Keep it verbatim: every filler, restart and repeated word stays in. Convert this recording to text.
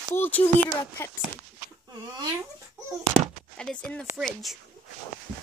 Full two liter of Pepsi. That is in the fridge.